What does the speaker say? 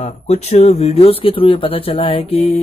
कुछ वीडियोस के थ्रू ये पता चला है कि